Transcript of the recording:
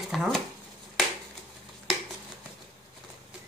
تحتها.